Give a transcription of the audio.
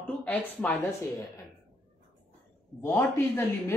To x minus an. What is the limit?